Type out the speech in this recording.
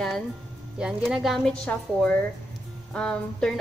Yan, ginagamit siya for turn